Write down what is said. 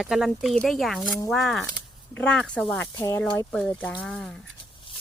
การันตีได้อย่างหนึ่งว่า รากสวาดแท้100 เปอร์จ้า